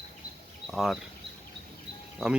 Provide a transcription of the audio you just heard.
আর আমি।